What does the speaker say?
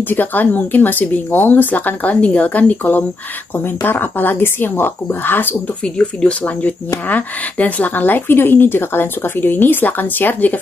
Jika kalian mungkin masih bingung, silahkan kalian tinggalkan di kolom komentar apalagi sih yang mau aku bahas untuk video-video selanjutnya. Dan silahkan like video ini jika kalian suka video ini, silahkan share jika